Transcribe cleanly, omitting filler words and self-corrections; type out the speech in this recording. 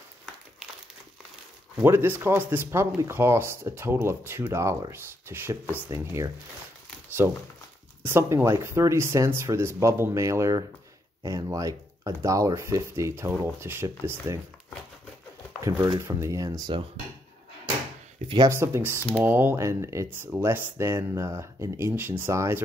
What did this cost? This probably cost a total of $2 to ship this thing here. So something like 30 cents for this bubble mailer and like $1.50 total to ship this thing, converted from the yen. So if you have something small and it's less than an inch in size.